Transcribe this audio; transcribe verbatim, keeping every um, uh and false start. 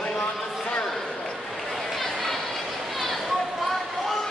On to serve.